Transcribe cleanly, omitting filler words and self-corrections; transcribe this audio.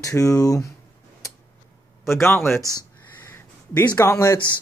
To the gauntlets. These gauntlets